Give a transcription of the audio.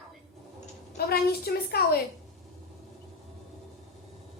Dobra, niszczymy skały.